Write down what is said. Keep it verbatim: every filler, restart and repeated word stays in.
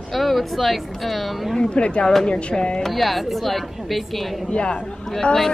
Oh, it's like, um... You put it down on your tray. Yeah, it's like baking. Yeah. You like lay